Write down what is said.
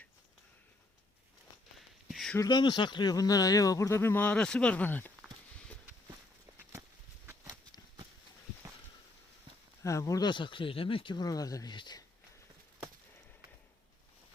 Şurada mı saklıyor bunlar acaba? Burada bir mağarası var bunun. Ha, burada saklıyor. Demek ki buralarda bir yerde.